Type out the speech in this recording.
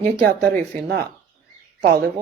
Підняття тарифів на паливо.